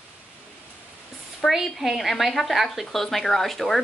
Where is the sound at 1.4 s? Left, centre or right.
Centre.